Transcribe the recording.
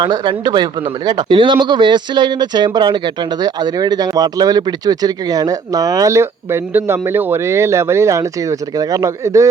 രണ്ട് പൈപ്പും തമ്മിൽ കേട്ടോ. ഇനി നമുക്ക് വേസ്റ്റ് ലൈനിന്റെ ചേമ്പറാണ് കെട്ടേണ്ടത്. അതിനുവേണ്ടി ഞങ്ങൾ വാട്ടർ ലെവൽ പിടിച്ചു വെച്ചിരിക്കുകയാണ്. 4 ബെൻഡും തമ്മിൽ ഒരേ ലെവലിലാണ് ചെയ്ത് വെച്ചിരിക്കുന്നത്. കാരണം ഇത്